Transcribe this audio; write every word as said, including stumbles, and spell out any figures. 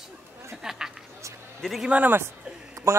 Jadi gimana, Mas?